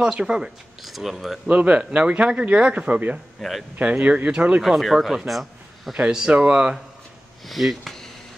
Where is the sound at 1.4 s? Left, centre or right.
Right.